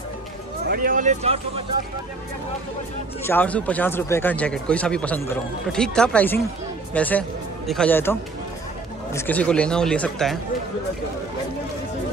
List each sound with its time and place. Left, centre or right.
0.7 s speech: right
3.3 s speech: centre